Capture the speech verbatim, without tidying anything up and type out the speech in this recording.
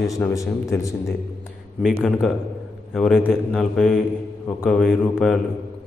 చేసిన విషయం తెలిసిందే. మీకు కనుక ఎవరైతే నలభై ఒక్క వెయ్యి రూపాయలు.